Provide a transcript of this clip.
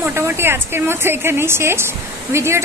মোটামুটি আজকের মতো এখানেই শেষ। ভিডিওটা।